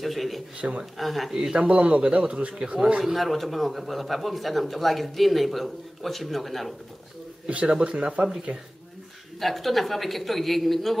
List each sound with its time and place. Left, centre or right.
0.0 s speech: centre
0.6 s speech: right
0.9 s a man's voice: centre
1.3 s speech: centre
1.6 s speech: right
3.0 s a man's voice: centre
7.4 s speech: right
8.5 s speech: right
9.4 s a man's voice: centre